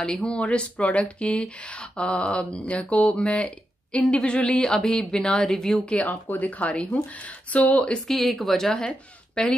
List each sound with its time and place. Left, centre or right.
0.2 s mantra: left
4.1 s a woman's voice: left
6.0 s speech: left
6.7 s mantra: centre
8.1 s a woman's voice: centre